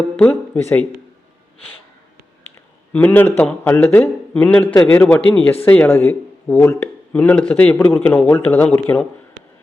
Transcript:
விசை. மின்னழுத்தம் அல்லது மின்னழுத்த வேறுபாட்டின் எஸ்ஐ அலகு வோல்ட். மின்னழுத்தத்தை எப்படி குறிக்கணும்? வோல்ட்டில் தான் குறிக்கணும்.